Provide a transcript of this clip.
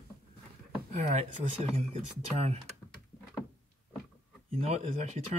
All right, so let's see if I can get this to turn. You know what? It's actually turning.